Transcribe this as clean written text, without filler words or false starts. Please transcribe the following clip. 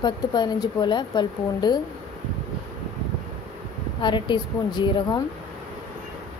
10-15 போல் பல் பூண்டு, அரை டீஸ்பூன் ஜீரகம்.